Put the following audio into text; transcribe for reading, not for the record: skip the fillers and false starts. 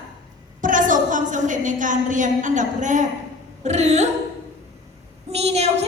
ประสบความสำเร็จในการเรียนอันดับแรก หรือ มีแนวคิด